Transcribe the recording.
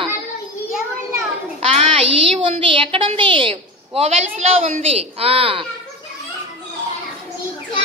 ఈ ఉంది. ఎక్కడుంది? ఓవెల్స్ లో ఉంది.